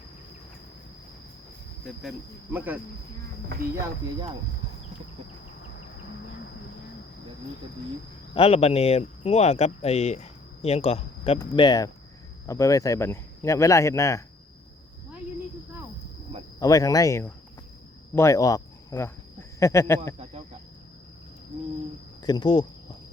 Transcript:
แต่แบบมันก็ดีอย่างเสียอย่าง ดีอย่างเสียอย่าง แบบนี้ก็ดี อ้าวแล้วบัดนี้งัวกับไอ้อิหยังก่อกับแบ่เอาไปไว้ไสบัดนี้ยามเวลาเฮ็ดนา ไว้อยู่นี่คือเก่า เอาไว้ข้างในบ่ให้ออกเนาะ งัวกับเจ้ากะมี ขึ้นภู